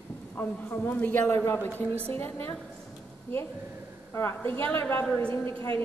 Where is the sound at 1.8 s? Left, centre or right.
Right.